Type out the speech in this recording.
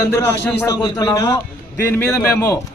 అందరి పక్షం కూడా కోరుతున్నాము. దీని మీద మేము.